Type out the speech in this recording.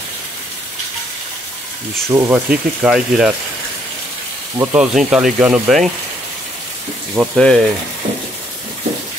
E chuva aqui que cai direto. O motorzinho tá ligando bem. Vou ter.